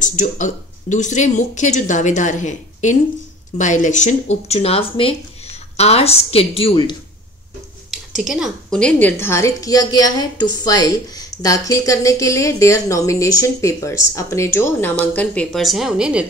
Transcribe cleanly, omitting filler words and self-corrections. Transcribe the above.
जो दूसरे मुख्य जो दावेदार हैं, इन बाई इलेक्शन उपचुनाव में, आर स्केड्यूल्ड, ठीक है ना, उन्हें निर्धारित किया गया है, टू फाइल दाखिल करने के लिए, there nomination papers, अपने जो नामांकन पेपर्स हैं उन्हें।